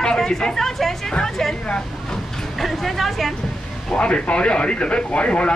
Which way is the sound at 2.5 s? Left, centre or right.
Centre.